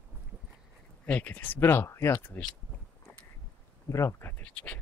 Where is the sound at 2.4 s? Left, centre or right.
Centre.